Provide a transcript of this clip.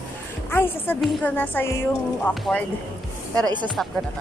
Ay, sasabihin ko na sa'yo yung awkward. Pero isa-stop ko na to.